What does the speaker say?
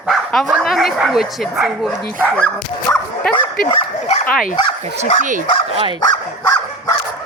А вона не хоче цього нічого. Та ну під Аєчка чи феєчка, Аєчка.